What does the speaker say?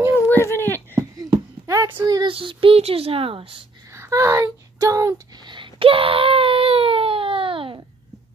You live in it. Actually, this is Peach's house. I don't care.